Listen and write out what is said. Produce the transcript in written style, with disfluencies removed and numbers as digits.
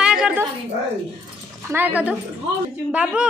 माया कर दो, माया कर दो बाबू।